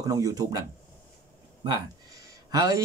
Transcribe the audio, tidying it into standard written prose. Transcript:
ក្នុង YouTube ហ្នឹងបាទហើយ។